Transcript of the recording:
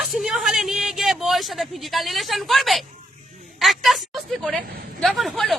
Cinema হলে নিয়ে গিয়ে বউয়ের সাথে ফিজিক্যাল রিলেশন করবে। একটা করে যখন হলো।